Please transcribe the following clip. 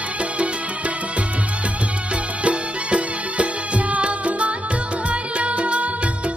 Chakma.